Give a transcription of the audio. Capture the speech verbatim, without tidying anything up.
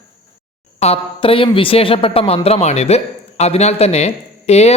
അത്രയും വിശേഷപ്പെട്ട മന്ത്രമാണിത്. അതിനാൽ തന്നെ.